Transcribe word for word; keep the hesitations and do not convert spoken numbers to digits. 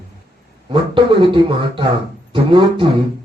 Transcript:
మొట్టమొదటి మాట తిమోతి.